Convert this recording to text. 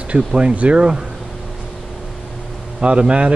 2.0 automatic.